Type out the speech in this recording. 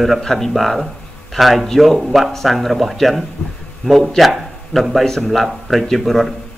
រដ្ឋាភិបាលថាយកវ៉ាក់សាំងរបស់ចិនមកចាក់ដើម្បីសម្លាប់ប្រជាពលរដ្ឋ។